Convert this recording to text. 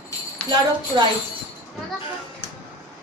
Blood of Christ.